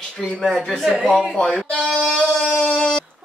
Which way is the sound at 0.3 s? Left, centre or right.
Centre.